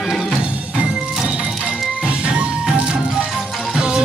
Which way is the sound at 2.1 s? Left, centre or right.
Right.